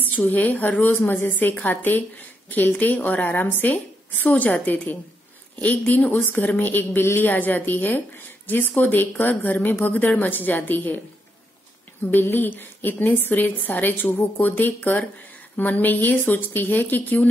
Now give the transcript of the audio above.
चूहे हर रोज मजे से खाते, खेलते और आराम से सो जाते थे। एक दिन उस घर में एक बिल्ली आ जाती है, जिसको देखकर घर में भगदड़ मच जाती है। बिल्ली इतने सारे चूहों को देखकर मन में ये सोचती है कि क्यों।